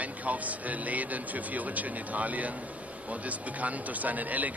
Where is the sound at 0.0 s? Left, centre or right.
Right.